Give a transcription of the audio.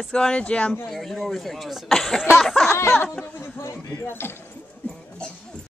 Let's go on to Jim. Yeah, you know what we think, Jim.